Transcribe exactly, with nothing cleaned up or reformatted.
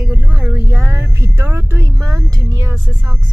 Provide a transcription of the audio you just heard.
গ'লো আৰু ইয়াৰ ভিতৰতো ইমান ধুনীয়া আছে, চাওকচোন।